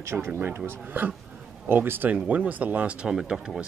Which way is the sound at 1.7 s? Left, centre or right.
Right.